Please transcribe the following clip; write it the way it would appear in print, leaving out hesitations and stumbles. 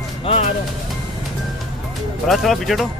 हाँ, आ रहा हूँ। थोड़ा थोड़ा पीछे हटो।